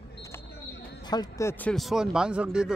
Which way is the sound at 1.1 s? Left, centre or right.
Centre.